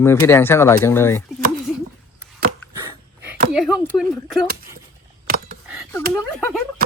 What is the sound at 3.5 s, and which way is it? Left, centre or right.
Speech, centre.